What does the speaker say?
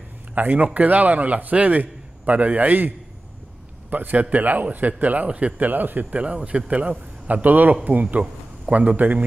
Ahí nos quedábamos en la sede para de ahí, hacia este lado, hacia este lado, hacia este lado, hacia este lado, hacia este lado, a todos los puntos. Cuando terminó.